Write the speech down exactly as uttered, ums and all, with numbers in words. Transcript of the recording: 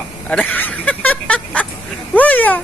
Ada. Wah ya.